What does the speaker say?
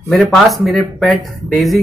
मेरे पास मेरे पेट डेजी।